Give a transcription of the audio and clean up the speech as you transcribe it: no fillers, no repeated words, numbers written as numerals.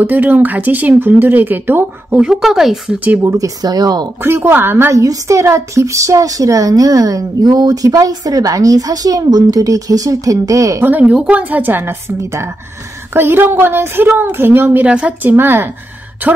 여드름 가지신 분들에게도 효과가 있을지 모르겠어요. 그리고 아마 유세라 딥샷이라는 요 디바이스를 많이 사신 분들이 계실 텐데 저는 요건 사지 않았습니다. 그러니까 이런 거는 새로운 개념이라 샀지만